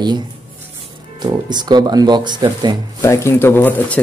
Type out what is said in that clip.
ये तो इसको अब अनबॉक्स करते हैं। पैकिंग तो बहुत अच्छे।